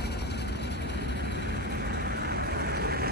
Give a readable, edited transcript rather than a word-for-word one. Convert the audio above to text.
(no speech)